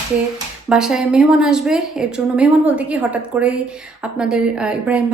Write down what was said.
বাসায় মেহমান আসবে, এর জন্য মেহমান বলতে কি হঠাৎ করেই আপনাদের ইব্রাহিম।